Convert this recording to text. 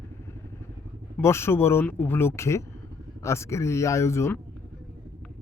বর্ষবরণ উপলক্ষে আজকের এই আয়োজন।